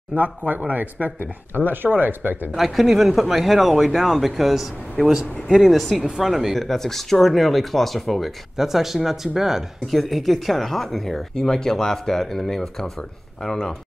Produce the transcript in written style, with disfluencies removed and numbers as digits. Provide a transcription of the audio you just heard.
Not quite what I expected. I'm not sure what I expected. I couldn't even put my head all the way down because it was hitting the seat in front of me. That's extraordinarily claustrophobic. That's actually not too bad. It gets kind of hot in here. You might get laughed at in the name of comfort. I don't know.